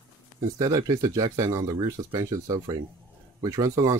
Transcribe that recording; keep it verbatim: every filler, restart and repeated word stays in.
Instead, I placed a jack stand on the rear suspension subframe, which runs along.